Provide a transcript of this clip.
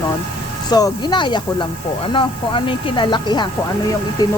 So, ginaya ko lang po, ano, kung ano yung kinalakihan, kung ano yung itinuro.